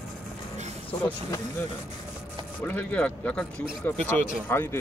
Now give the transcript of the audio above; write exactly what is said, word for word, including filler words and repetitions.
썩었지. 됐네. 원래 헬기가 약- 약간 기우니까 반, 그쵸, 그쵸. 반이 돼.